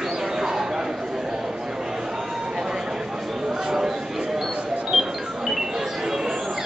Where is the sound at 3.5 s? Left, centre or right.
Centre.